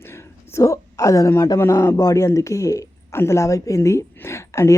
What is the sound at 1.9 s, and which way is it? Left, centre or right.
Speech, left.